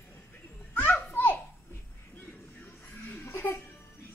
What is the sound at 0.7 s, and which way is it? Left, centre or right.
Children playing, left.